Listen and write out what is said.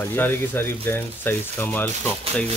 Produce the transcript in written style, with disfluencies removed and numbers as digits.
सारी की सारी ब्रांड साइज का माल, फ्रॉक साइज।